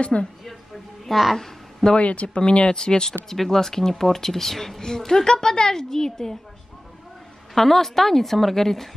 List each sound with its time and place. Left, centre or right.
0.0 s a woman's voice: left
1.0 s a child's voice: centre
1.4 s a sound: centre
2.0 s a woman's voice: left; by 6.3 s centre
7.5 s a woman's voice: centre